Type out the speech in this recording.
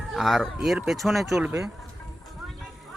আর এর পেছনে চলবে।